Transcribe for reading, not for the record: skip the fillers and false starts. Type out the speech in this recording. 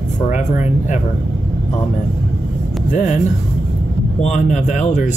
forever and ever. Amen. Then one of the elders